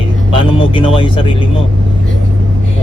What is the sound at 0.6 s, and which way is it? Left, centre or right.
Speech, centre.